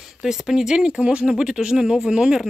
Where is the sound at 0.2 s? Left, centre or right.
Centre.